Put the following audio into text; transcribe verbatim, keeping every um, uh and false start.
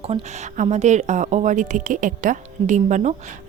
আমাদের ওভারি থেকে একটা ডিম্বাণু।